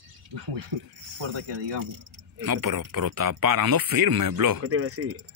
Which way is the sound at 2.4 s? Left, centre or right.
Right.